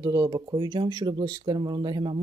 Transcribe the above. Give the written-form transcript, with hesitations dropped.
Dolaba koyacağım. Şurada bulaşıklarım var. Onları hemen